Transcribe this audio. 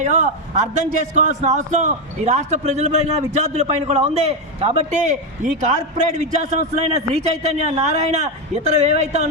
అర్థం చేసుకోవాల్సిన అవసరం ఈ రాష్ట్ర ప్రజలపైన, విద్యార్థులపైన కూడా ఉంది. కాబట్టి ఈ కార్పొరేట్ విద్యా సంస్థలైన శ్రీ చైతన్య, నారాయణ, ఇతర ఏవైతే